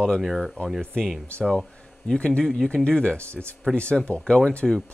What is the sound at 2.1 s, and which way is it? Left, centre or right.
Speech, centre.